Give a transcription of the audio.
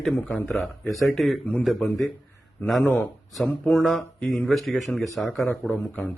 ಮುಖಾಂತರ SIT ಮುಂದೆ ಬಂದು ನಾನು ಸಂಪೂರ್ಣ ಈ ಇನ್ವೆಸ್ಟಿಗೇಷನ್ಗೆ ಸಹಕಾರ ಕೊಡೋ ಮುಖಾಂತರ.